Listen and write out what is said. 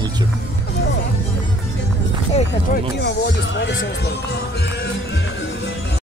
Ej, kad čovjek ima volju, stvori se uslovi.